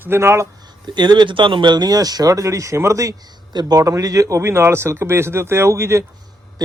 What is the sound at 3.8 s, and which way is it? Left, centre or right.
Speech, right.